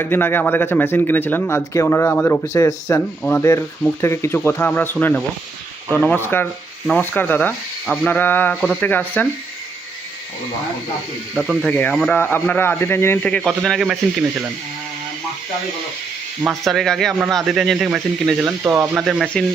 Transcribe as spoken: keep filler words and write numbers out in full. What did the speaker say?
একদিন আগে আমাদের কাছে মেশিন কিনেছিলেন, আজকে ওনারা আমাদের অফিসে এসেছেন, ওনাদের মুখ থেকে কিছু কথা আমরা শুনে নেব। তো নমস্কার, নমস্কার দাদা, আপনারা কোথা থেকে আসছেন? দাঁতন থেকে। আমরা আপনারা আদিত্য ইঞ্জিনিয়ারিং থেকে কতদিন আগে মেশিন কিনেছিলেন? মাস চারেক আগে আপনারা আদিত্য ইঞ্জিনিয়ারিং থেকে মেশিন কিনেছিলেন। তো আপনাদের মেশিন।